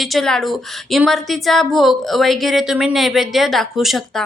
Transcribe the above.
लाडू, इमरतीचा भोग वगैरे तुम्ही नैवेद्य दाखवू शकता.